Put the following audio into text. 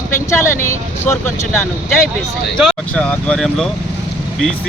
పెంచాలని కోరుకుంటున్నాను. జై బీసీ. పక్ష ఆధ్వర్యంలో బీసీ.